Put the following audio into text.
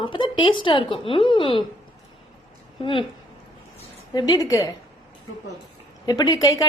அப்பதான் டேஸ்டா இருக்கும். ம் ம் எப்படி இருக்கு? எப்படி கை?